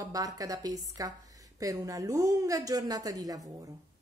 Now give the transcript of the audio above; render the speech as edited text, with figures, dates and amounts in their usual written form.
Barca da pesca per una lunga giornata di lavoro.